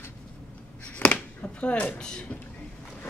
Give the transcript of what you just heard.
I put